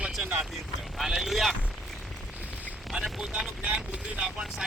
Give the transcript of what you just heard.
વચન આધીન થયો. હાલેલુયા. અને પોતાનું જ્ઞાન, બુદ્ધિ, ડાપણ.